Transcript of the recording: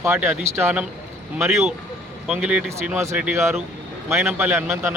Party అధిష్టానం మరియు పొంగులేటి శ్రీనివాసరెడ్డి గారు, మైనంపల్లి హనుమంతన్న.